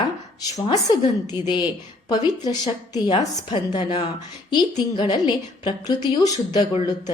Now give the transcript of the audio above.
ಶ್ವಾಸದಂತಿದೆ, ಪವಿತ್ರ ಶಕ್ತಿಯ ಸ್ಪಂದನ. ಈ ತಿಂಗಳಲ್ಲಿ ಪ್ರಕೃತಿಯೂ ಶುದ್ಧಗೊಳ್ಳುತ್ತದೆ.